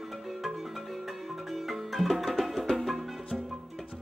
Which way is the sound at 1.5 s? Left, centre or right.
Centre.